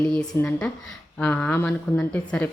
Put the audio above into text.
చేసిందంట. ఆమె అనుకుందంటే సరే.